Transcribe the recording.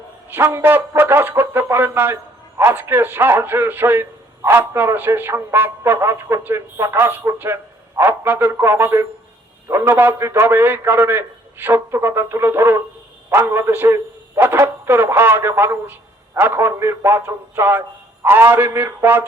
সংবাদ প্রকাশ করতে পারেন নাই, আজকে সাহসের সহিত আপনারা সে সংবাদ প্রকাশ করছেন। আপনাদেরকে আমাদের ধন্যবাদ দিতে হবে এই কারণে, সত্য কথা তুলে ধরুন। বাংলাদেশের 75 ভাগ মানুষ এখন নির্বাচন চায়, আর নির্বাচন।